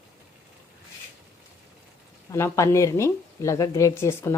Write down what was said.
మనం పన్నీర్ని ఇలాగ గ్రేట్ చేసుకున్నాం.